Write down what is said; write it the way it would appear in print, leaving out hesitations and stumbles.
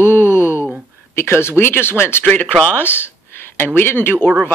Ooh, because we just went straight across and we didn't do order of